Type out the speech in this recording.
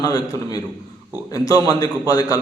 వ్యక్తులు మీరు. ఎంతోమందికి ఉపాధి.